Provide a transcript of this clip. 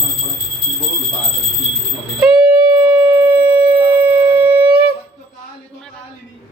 Kalinee.